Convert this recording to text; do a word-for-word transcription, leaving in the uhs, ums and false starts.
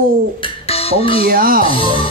Pong Ia.